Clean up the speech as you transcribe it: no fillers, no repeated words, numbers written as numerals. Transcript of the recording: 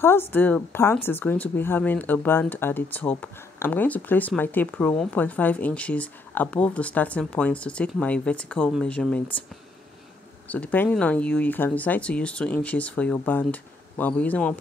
Because the pants is going to be having a band at the top, I'm going to place my tape roll 1.5 inches above the starting point to take my vertical measurement. So depending on you, you can decide to use 2 inches for your band, but I'll be using